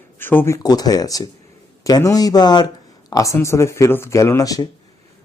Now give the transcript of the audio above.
সৌভিক কোথায় আছে? কেনই বা আর আসানসোলে ফেরত গেল না সে?